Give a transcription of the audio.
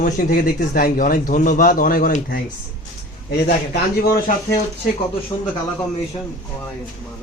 ময়মনসিংহ থেকে দেখতেছি, thank you, অনেক ধন্যবাদ, অনেক অনেক thanks. এই যে দেখেন কাঞ্জিভরমের সাথে হচ্ছে কত সুন্দর কালার কম্বিনেশন।